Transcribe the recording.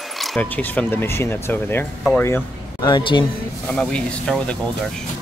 I chase from the machine that's over there. How are you? All right, team. How about we start with the Gold Rush?